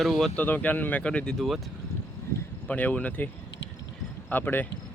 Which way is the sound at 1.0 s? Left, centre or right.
Centre.